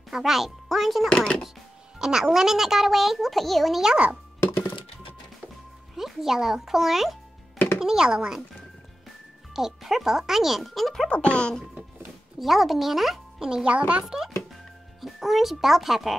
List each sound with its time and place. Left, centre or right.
0.1 s a child's voice: centre
1.0 s speech: centre
2.0 s music: centre
2.3 s a child's voice: centre
3.8 s a child's voice: right
5.9 s speech: centre
9.6 s speech: centre
11.1 s speech: left
12.4 s a child's voice: centre
13.4 s a child's voice: centre
13.7 s speech: right
14.0 s a child's voice: centre